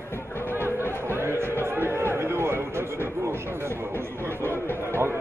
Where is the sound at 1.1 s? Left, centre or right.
Right.